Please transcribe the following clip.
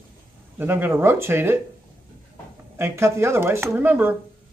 Then I'm going to rotate it and cut the other way. So remember,